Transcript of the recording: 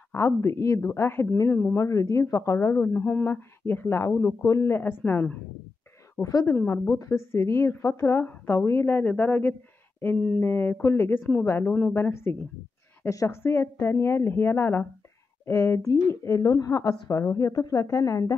عض ايد واحد من الممرضين، فقرروا ان هم يخلعوا له كل أسنانه، وفضل مربوط في السرير فترة طويلة لدرجة ان كل جسمه بقى لونه بنفسجي. الشخصية التانية اللي هي لالا، دي لونها أصفر، وهي طفلة كان عندها.